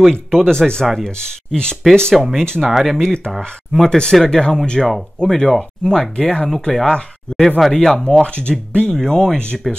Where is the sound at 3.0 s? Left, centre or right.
Centre.